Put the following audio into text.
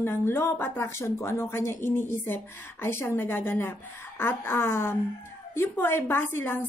Ng law of attraction, kung ano kanya iniisip ay siyang nagaganap. At yun po ay base lang.